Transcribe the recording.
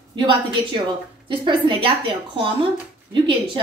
You're about to get your, this person that got their karma, you getting